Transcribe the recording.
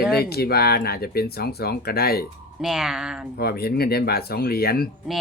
เลยคิดว่าน่าจะเป็น22ก็ได้ แม่น เพราะว่าเห็นเงินเหรียญบาท2เหรียญ แม